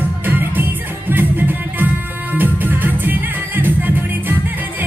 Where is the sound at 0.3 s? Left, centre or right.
Right.